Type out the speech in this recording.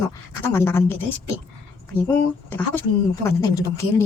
가장 많이 나가는 게 이제 식비. 그리고 내가 하고 싶은 목표가 있는데 요즘 너무 게을리.